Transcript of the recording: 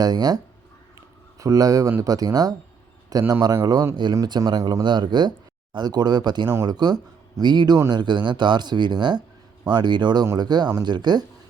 ஃபுல்லாகவே வந்து பார்த்திங்கன்னா தென்னை மரங்களும் எலுமிச்சை மரங்களும் தான் இருக்குது. அது கூடவே பார்த்திங்கன்னா உங்களுக்கு வீடும் ஒன்று இருக்குதுங்க. தார்ஸ் வீடுங்க, மாடி வீடோடு உங்களுக்கு அமைஞ்சிருக்கு.